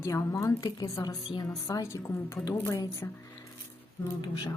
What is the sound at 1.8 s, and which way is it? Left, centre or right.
A woman's voice, left.